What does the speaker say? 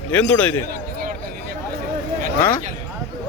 ఏం దూడ ఇది? ఆ?